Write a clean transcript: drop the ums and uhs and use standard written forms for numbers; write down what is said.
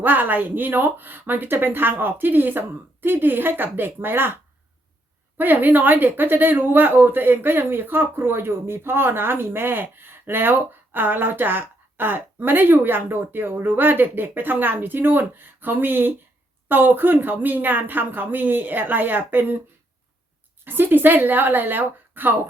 ว่าอะไรอย่างนี้เนาะมันก็จะเป็นทางออกที่ดีให้กับเด็กไหมล่ะ เพราะอย่างน้อยๆเด็กก็จะได้รู้ว่าโอ้ตัวเองก็ยังมีครอบครัวอยู่มีพ่อนะมีแม่ แล้วเราจะ ไม่ได้อยู่อย่างโดดเดี่ยว หรือว่าเด็กๆไปทำงานอยู่ที่นู่น เขามีโตขึ้นเขามีงานทำเขามีอะไรอ่ะเป็น citizen แล้วอะไรแล้วเขา